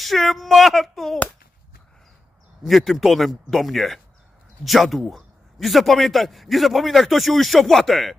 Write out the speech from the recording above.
Się mato! Nie tym tonem do mnie. Dziadu. Nie zapominaj, kto ci uiścił opłatę.